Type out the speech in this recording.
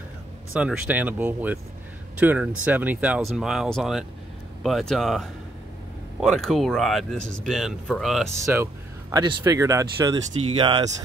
It's understandable with 270,000 miles on it, but what a cool ride this has been for us. So I just figured I'd show this to you guys.